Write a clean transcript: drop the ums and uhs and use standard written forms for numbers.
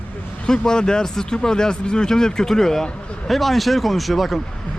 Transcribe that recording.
Türk para değersiz, Türk para değersiz, bizim ülkemiz hep kötülüyor ya. Hep aynı şeyleri konuşuyor bakın.